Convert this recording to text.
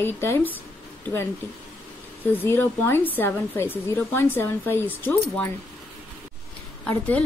Times 20. So 0.75. So 0.75 is to 1. அடுத்து.